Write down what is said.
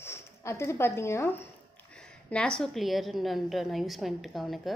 அடுத்தது பார்த்தீங்கன்னா நாசோ கிளியர்ன்ற நான் யூஸ் பண்ணிட்டுருக்கேன் அவனுக்கு.